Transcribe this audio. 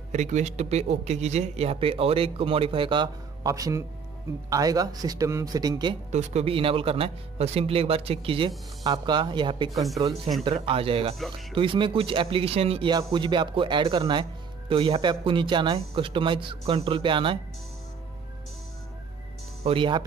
Request पे okay कीजिए। यहाँ पे और एक मॉडिफाई का ऑप्शन आएगा सिस्टम सेटिंग के, तो उसको भी इनेबल करना है और सिंपली एक बार चेक कीजिए, आपका यहाँ पे कंट्रोल सेंटर आ जाएगा। तो इसमें कुछ एप्लीकेशन या कुछ भी आपको ऐड करना है तो यहाँ पे आपको नीचे आना है, कस्टमाइज कंट्रोल पे आना है और यहाँ पे।